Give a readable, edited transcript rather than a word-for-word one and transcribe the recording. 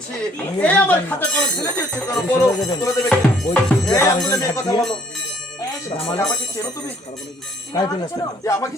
এই আমার খাতা কলম ফেলে দিয়েছে, তোরা বলো, তোরা দেবে কি? এই আঙ্গুলে মেয়ে কথা বলো। আমাকে চেনো তুমি? আমাকে?